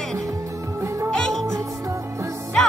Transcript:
8,